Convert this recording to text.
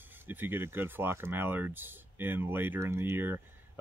If you get a good flock of mallards in later in the year.